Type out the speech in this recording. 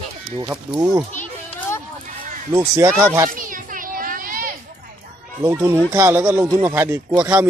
ดูครับดู ลูกเสือข้าวผัด ลงทุนหุงข้าวแล้วก็ลงทุนมาผัดอีกกลัวข้าว